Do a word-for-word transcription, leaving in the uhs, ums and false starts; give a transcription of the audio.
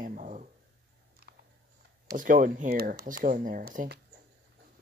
Ammo. Let's go in here. Let's go in there. I think.